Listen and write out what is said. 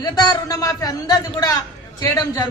మిగతా రుణమాఫీ అందరిది కూడా చేయడం జరుగుతుంది.